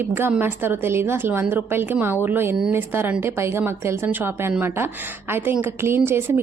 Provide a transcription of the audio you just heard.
చీప్గా అమ్మేస్తారో తెలియదు. అసలు 100 రూపాయలకి మా ఊర్లో ఎన్ని ఇస్తారంటే, పైగా మాకు తెలిసిన షాపే అనమాట. అయితే ఇంకా క్లీన్ చేసి.